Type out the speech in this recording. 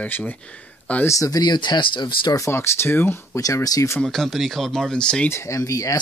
Actually. This is a video test of Star Fox 2, which I received from a company called Marvin Saint, MVS.